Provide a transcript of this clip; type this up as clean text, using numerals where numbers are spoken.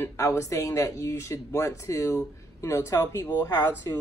I was saying that you should want to, you know, tell people how to